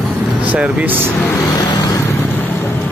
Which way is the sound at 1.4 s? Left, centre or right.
Left.